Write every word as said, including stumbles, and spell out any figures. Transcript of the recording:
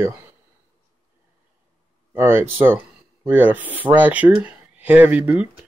Alright, so we got a Fracture, Heavy Boot.